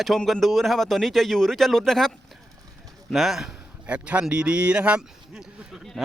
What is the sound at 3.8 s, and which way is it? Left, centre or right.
A man's voice, right.